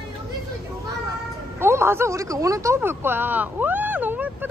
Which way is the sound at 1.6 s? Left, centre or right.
Centre.